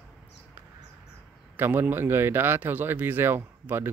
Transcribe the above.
Cảm ơn mọi người đã theo dõi video và đừng.